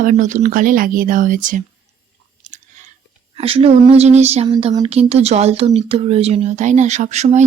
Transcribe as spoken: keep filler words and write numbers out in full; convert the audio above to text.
আবার নতুন কলে লাগিয়ে দেওয়া হয়েছে। আসলে অন্য জিনিস যেমন তেমন, কিন্তু জল তো নিত্য প্রয়োজনীয়, তাই না? সবসময়।